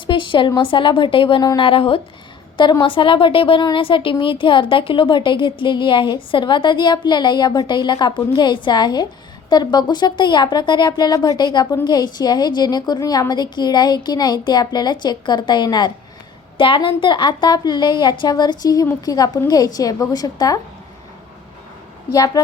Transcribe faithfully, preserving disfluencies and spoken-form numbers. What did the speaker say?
Special मसाला भटई बनवणार आहोत. तर मसाला भटई बनवण्यासाठी मी इथे अर्धा किलो भटई घेतलेली आहे. सर्वात आधी आपल्याला या भटईला कापून घ्यायचं आहे. तर बघू शकता या प्रकारे आपल्याला भटई कापून घ्यायची आहे, जेणेकरून यामध्ये कीड आहे की नाही ते आपल्याला चेक करता येणार. त्यानंतर आता आपल्याला याच्यावरची ही मुखी कापून घ्यायची आहे. बघू शकता या.